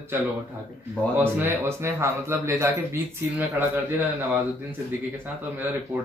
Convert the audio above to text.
चलो उठा के। और उसने हाँ मतलब ले जाके बीच सीन में खड़ा कर दिया नवाजुद्दीन सिद्दीकी के साथ, और मेरा रिपोर्ट।